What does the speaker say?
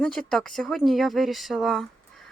Значить так, сьогодні я вирішила.